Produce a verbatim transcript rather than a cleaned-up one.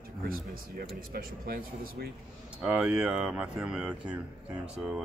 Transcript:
To Christmas, do you have any special plans for this week? Uh, yeah, uh, my family uh, came came so.